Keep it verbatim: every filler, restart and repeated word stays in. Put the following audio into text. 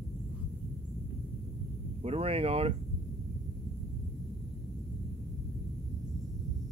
Put a ring on it.